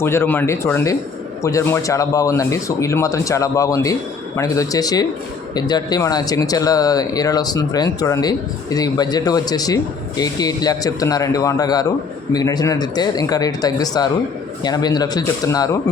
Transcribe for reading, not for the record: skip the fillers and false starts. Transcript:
పూజ room అండి. చూడండి, పూజ room కూడా చాలా బాగుందండి. సో ఇల్లు మాత్రం చాలా బాగుంది. మనకి ఇది వచ్చేసి ఎగ్జాక్ట్లీ మన చెంగిచెర్ల ఏరియాలో వస్తుంది ఫ్రెండ్స్. చూడండి, ఇది బడ్జెట్ వచ్చేసి 88 ల్యాక్స్ చెప్తున్నారండి ఓనర్ గారు. మీకు నచ్చినట్లయితే ఇంకా రేటు తగ్గిస్తారు. 88 లక్షలు చెప్తున్నారు.